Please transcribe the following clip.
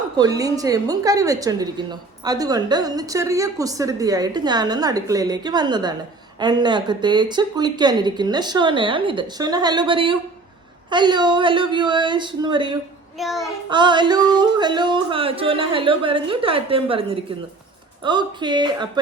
കൊല്ലിയും ചേമ്പും കറി വെച്ചോണ്ടിരിക്കുന്നു. അതുകൊണ്ട് ഒന്ന് ചെറിയ കുസൃതിയായിട്ട് ഞാനൊന്ന് അടുക്കളയിലേക്ക് വന്നതാണ്. എണ്ണയൊക്കെ തേച്ച് കുളിക്കാനിരിക്കുന്ന ഷോനയാണിത്. ഷോന ഹലോ പറയൂ. Hello hello viewers എന്ന് പറയൂ. ആ hello hello. ആ ഷോന ഹലോ പറഞ്ഞു, ടാറ്റയും പറഞ്ഞിരിക്കുന്നു. ഓക്കെ, അപ്പൊ.